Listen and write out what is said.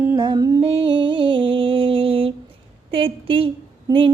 നമ്മേ. തെറ്റി.